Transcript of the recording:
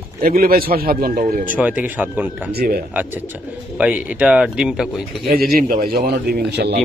এগুলি ভাই 6-7 ঘন্টা উড়ে। 6 থেকে 7 ঘন্টা। জি ভাই। আচ্ছা আচ্ছা ভাই, এটা ডিমটা কই থেকে? এই যে ডিমটা ভাই, জমানো ডিম ইনশাআল্লাহ।